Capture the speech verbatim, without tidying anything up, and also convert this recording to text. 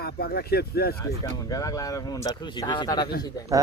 পাগলা খেপছে আজকে। আজকে মনটা পাগলা আর মনটা খুশি বেশি। তাড়া বেশি দেয়।